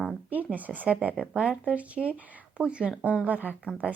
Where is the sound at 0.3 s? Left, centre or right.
Right.